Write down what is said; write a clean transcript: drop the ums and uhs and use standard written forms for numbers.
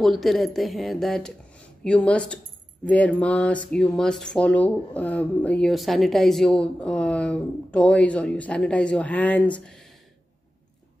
बोलते रहते हैं that you must wear mask, you must follow, you sanitize your toys और you sanitize your hands.